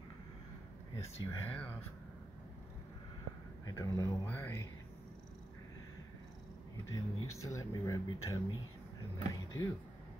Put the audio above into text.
Yes, you have. I don't know why. You didn't used to let me rub your tummy, and now you do.